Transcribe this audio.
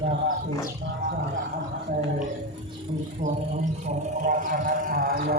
Ukāsa bhante visuṃ visuṃ rakkhaṇatthāya